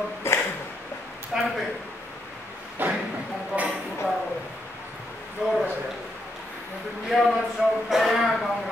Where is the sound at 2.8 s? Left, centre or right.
Right.